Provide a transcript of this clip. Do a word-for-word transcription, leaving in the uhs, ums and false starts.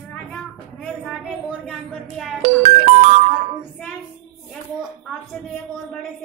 राजा, मेरे साथ एक और जानवर भी आया था और उससे एक और आपसे भी एक और बड़े।